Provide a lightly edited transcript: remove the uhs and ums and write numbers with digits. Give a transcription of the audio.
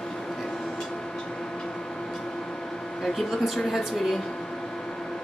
Okay. Gotta keep looking straight ahead, sweetie.